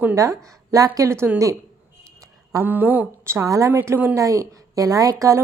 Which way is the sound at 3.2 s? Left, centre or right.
Right.